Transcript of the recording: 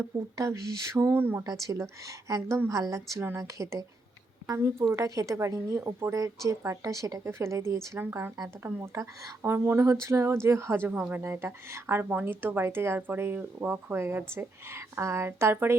পুরটা ভীষণ মোটা ছিল, একদম ভাল লাগছিল না খেতে। আমি পুরোটা খেতে পারিনি, উপরের যে পার্টটা সেটাকে ফেলে দিয়েছিলাম, কারণ এতটা মোটা আমার মনে হচ্ছিলো যে হজম হবে না এটা। আর বনি তো বাড়িতে যাওয়ার পরে ওয়াক হয়ে গেছে। আর তারপরে।